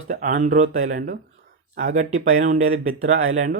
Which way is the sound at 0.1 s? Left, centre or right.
Right.